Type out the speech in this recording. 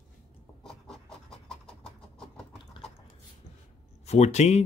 14.